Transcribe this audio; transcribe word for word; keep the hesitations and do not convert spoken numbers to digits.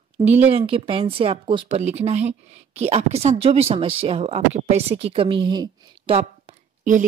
नीले रंग के पेन से आपको उस पर लिखना है कि आपके साथ जो भी समस्या हो, आपके पैसे की कमी है तो आप यह।